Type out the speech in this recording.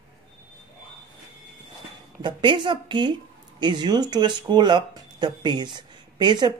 The page up key is used to scroll up the page. Page up.